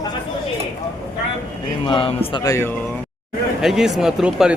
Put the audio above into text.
Hey ma'am, musta kayo? Hey guys, mga tropa.